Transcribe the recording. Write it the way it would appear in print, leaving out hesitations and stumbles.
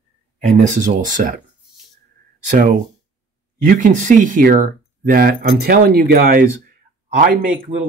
And this is all set. So you can see here that I'm telling you guys, I make little